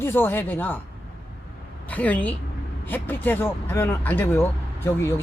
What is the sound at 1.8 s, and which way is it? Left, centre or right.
Speech, centre.